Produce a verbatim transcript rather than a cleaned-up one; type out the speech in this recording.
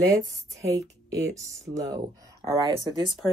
Let's take it slow. All right. So this person.